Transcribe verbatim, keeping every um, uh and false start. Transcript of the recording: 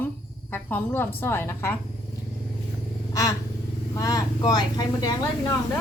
ผักหอมรวมซอยนะคะ อ่ะ มาก่อยไข่มดแดงเลยพี่น้องเด้อ